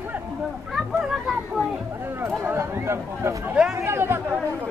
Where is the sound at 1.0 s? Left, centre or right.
Centre.